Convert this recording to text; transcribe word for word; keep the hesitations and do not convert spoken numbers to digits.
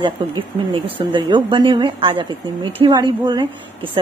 आपको गिफ्ट मिलने के सुंदर योग बने हुए हैं। आज आप इतनी मीठी वाणी बोल रहे हैं कि सब।